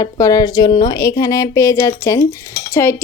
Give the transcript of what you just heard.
করার জন্য। এখানে পেয়ে যাচ্ছেন 6টি।